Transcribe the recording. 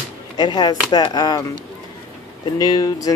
It has the nudes.